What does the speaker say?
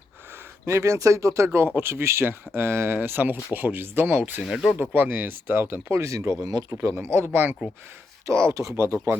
Mniej więcej do tego oczywiście samochód pochodzi z domu aukcyjnego, dokładnie jest autem poleasingowym odkupionym od banku. To auto chyba dokładnie.